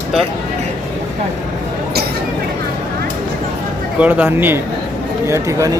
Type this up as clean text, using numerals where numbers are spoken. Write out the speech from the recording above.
कडधान्ये या ठिकाणी.